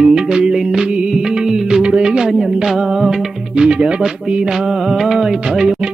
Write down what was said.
നിങ്ങൾ എന്നിൽ ഉറയാഞ്ഞെന്താം ഇജപത്തിനായി ഭയം.